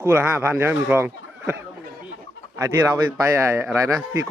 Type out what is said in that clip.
คู่ละ5,000ใช่ไหมคุณครอง ไอ้ที่เราไปไอ้อะไรนะที่